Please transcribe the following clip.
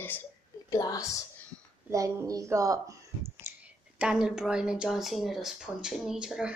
Glass. Then you got Daniel Bryan and John Cena just punching each other.